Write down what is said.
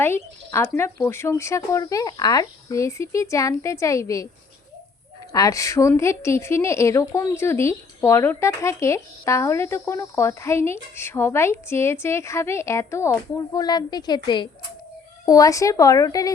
আপনার প্রশংসা করবে আর রেসিপি জানতে চাইবে। আর সন্ধ্যের টিফিনে এরকম যদি পরোটা থাকে তাহলে তো কোনো কথাই নেই, সবাই চেয়ে চেয়ে খাবে, এত অপূর্ব লাগবে খেতে। কোয়াশের পরোটা।